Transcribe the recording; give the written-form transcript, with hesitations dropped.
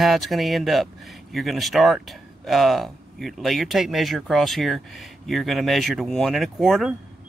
How it's going to end up. You're going to start, you lay your tape measure across here. You're going to measure to 1 1/4.